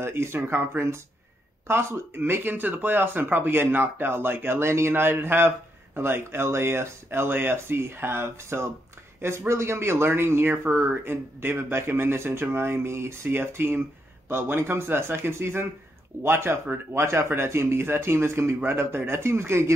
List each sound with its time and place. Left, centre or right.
0.0 s speech: right